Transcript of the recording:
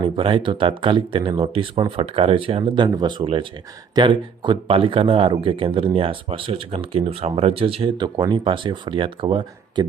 ભરાય તો તાત્કાલિક તેને નોટિસ પણ ફટકારે છે અને દંડ વસૂલે છે. ત્યારે ખુદ પાલિકાના આરોગ્ય કેન્દ્રની આસપાસ જ ગંદકીનું સામ્રાજ્ય છે, તો કોની પાસે ફરિયાદ કરવા કે?